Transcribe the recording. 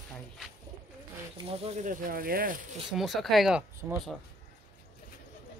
हाँ जी। समोसा किधर से आ गया है? तो समोसा खाएगा? समोसा।